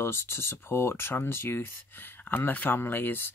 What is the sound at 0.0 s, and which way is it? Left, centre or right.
Speech, left.